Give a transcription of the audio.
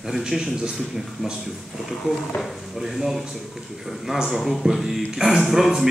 Гринчишин, заступник Мастюк. Протокол, оригінал, ксерокопію. Назва групи і кількість. Фронт.